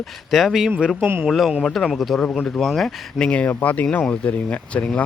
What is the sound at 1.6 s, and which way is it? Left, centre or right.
Speech, centre.